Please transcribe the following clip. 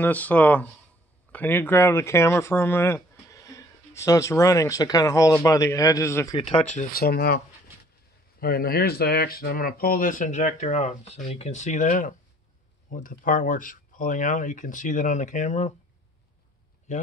This, can you grab the camera for a minute? So it's running, so kind of hold it by the edges if you touch it somehow. Alright, now here's the action. I'm going to pull this injector out so you can see that. With the part where it's pulling out, you can see that on the camera. Yeah.